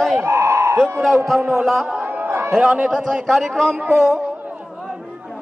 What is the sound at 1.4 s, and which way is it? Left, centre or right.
Speech, centre.